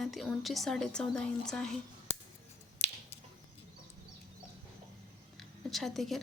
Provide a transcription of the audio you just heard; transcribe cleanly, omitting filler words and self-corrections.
ती उंची 14.5 इंच आहे. छाती घेर.